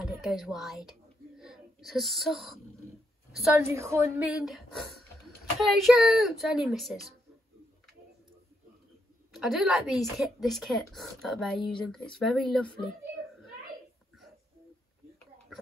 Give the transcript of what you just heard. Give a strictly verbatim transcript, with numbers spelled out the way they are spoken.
And it goes wide. So, so Son Heung-min, he shoots and he misses. I do like these kit, this kit that they're using. It's very lovely.